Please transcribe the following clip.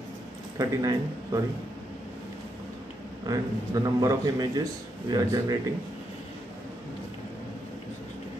39, sorry. And the number of images we are generating.